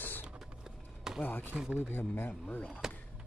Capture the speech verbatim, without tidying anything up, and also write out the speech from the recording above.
Wow, I can't believe they have Matt Murdock.